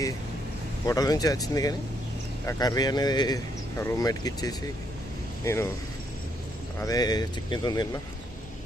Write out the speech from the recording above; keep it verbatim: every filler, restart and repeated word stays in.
Hotel నుంచి వచ్చింది కానీ ఆ కర్రీ అనేది రూమ్మేట్కి ఇచ్చేసి నేను అదే చట్నీతో తిన్నా.